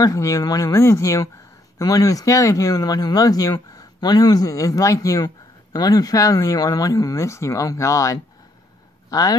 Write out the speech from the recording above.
Works with you, the one who listens to you, the one who is family to you, the one who loves you, the one who is like you, the one who travels with you, or the one who lifts you. Oh God. I